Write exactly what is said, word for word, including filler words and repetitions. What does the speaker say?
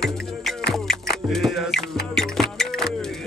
Yesu.